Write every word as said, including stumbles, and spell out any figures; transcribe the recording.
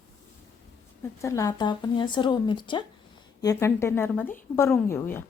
तर चला, आता आपण या सर्व मिरच्या या कंटेनरमध्ये भरून घेऊया.